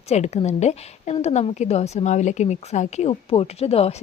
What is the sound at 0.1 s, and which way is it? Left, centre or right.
A woman's voice, left.